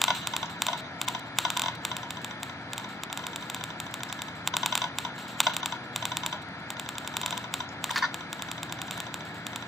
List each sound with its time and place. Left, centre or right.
0.0 s computer keyboard: centre
4.5 s typing: centre
5.4 s computer keyboard: centre
7.2 s typing: centre